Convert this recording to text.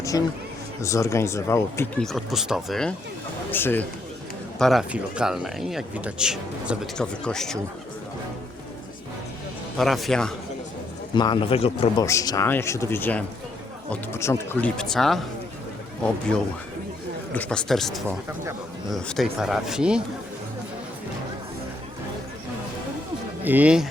Zorganizowało piknik odpustowy przy parafii lokalnej. Jak widać, zabytkowy kościół. Parafia ma nowego proboszcza. Jak się dowiedziałem, od początku lipca objął duszpasterstwo w tej parafii. I